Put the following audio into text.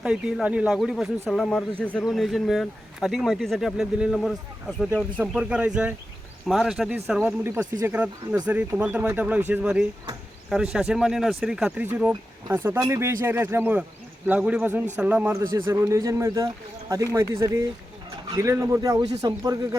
येतील आणि लागवडीपासून सल्ला, मार्गदर्शन, सर्व नियोजन मिळेल. अधिक माहितीसाठी आपल्याला दिलेला नंबर असतो, त्यावरती संपर्क करायचा आहे. महाराष्ट्रातील सर्वात मोठी 35 एकरात नर्सरी, तुम्हाला तर माहिती आहे आपला विशेष भारी, कारण शासनमान्य नर्सरी, खात्रीची रोप आणि स्वतः मी BSc असल्यामुळं लागवडीपासून सल्ला, मार्गदर्शन, सर्व नियोजन मिळतं. अधिक माहितीसाठी दिलेल्या नंबरवरती अवश्य संपर्क करा.